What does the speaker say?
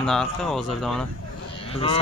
Narxi hozirda mana.